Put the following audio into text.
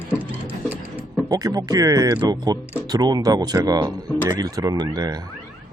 뽑기뽑기에도 곧 들어온다고 제가 얘기를 들었는데.